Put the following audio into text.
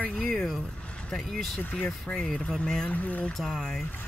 Are you that you should be afraid of a man who will die,